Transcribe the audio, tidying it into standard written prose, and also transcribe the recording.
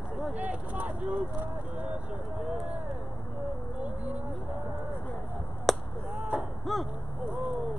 Hey, come on, dude!